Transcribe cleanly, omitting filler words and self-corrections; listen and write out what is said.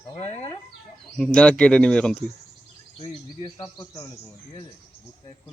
হবে না কেন? দাঁড়া, কেটে নিবি এখন তুই। তুই ভিডিও স্টপ করতে হবে না তোমার, ঠিক আছে? বুটটা এক্ষুনি।